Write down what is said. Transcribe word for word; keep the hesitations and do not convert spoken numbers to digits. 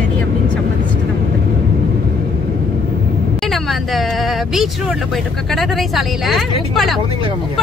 சரி அப்படின்னு சம்மதிச்சுட்டு தான். நம்ம அந்த பீச் ரோட்ல போயிட்டு இருக்கோம், கடற்கரை சாலையில. உப்பளம்.